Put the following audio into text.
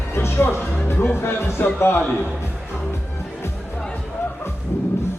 Ну що ж, рухаємося далі.